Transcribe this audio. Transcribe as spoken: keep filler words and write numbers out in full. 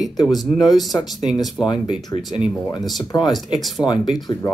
There was no such thing as flying beetroots anymore, and the surprised ex-flying beetroot rider